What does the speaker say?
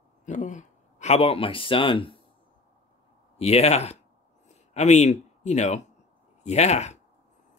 How about my son? Yeah. I mean, you know, yeah.